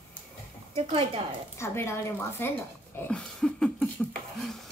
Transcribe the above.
って書いてある。食べられませんだって。